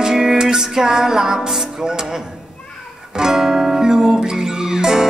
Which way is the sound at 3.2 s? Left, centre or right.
Centre.